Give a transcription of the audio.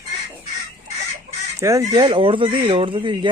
Gel gel, orada değil, orada değil, gel.